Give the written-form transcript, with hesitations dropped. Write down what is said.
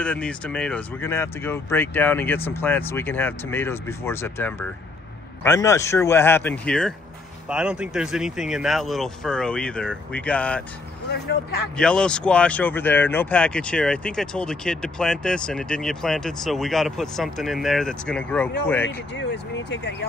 Than these tomatoes. We're gonna have to go break down and get some plants so we can have tomatoes before September. I'm not sure what happened here, but I don't think there's anything in that little furrow either. We got Well, there's no package. Yellow squash over there, no package here. I think I told a kid to plant this and it didn't get planted, so we got to put something in there that's gonna grow quick. You know what we need to do is we need to take that yellow